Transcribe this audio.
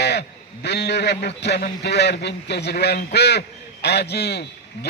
ଦିଲ୍ଲୀର ମୁଖ୍ୟମନ୍ତ୍ରୀ ଅରବିନ୍ଦ କେଜରିୱାଲଙ୍କୁ ଆଜି।